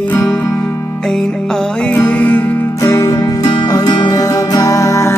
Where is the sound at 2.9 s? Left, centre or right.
Left.